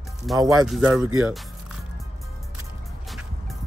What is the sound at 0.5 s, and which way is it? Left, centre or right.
Speech, centre.